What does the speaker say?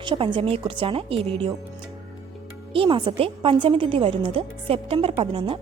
പഞ്ചമിയെക്കുറിച്ചാണ് ഈ വീഡിയോ. ഈ മാസത്തെ പഞ്ചമി തിഥി വരുന്നത് സെപ്റ്റംബർ 11.